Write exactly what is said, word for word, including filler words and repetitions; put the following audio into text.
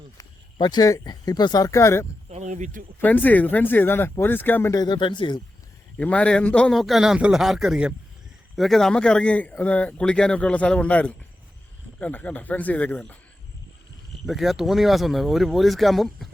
പക്ഷേ ഇപ്പോൾ സർക്കാർ അതങ്ങ് വിറ്റു. ഫെൻസ് ചെയ്തു, ഫെൻസ് ചെയ്തു. അതാണ് പോലീസ് ക്യാമ്പിന്റെ ഇത് ഫെൻസ് ചെയ്തു. ഇമാരെ എന്തോ നോക്കാനാണെന്നുള്ള ആർക്കറിയാം. ഇതൊക്കെ നമുക്കിറങ്ങി ഒന്ന് കുളിക്കാനൊക്കെ ഉള്ള സ്ഥലം ഉണ്ടായിരുന്നു. കണ്ട കണ്ട ഫെൻസ് ചെയ്തേക്കുന്നുണ്ടോ. ഇതൊക്കെയാ തോന്നിവാസം. ഒന്ന് ഒരു പോലീസ് ക്യാമ്പും.